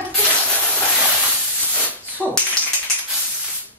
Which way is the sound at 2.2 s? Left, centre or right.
Centre.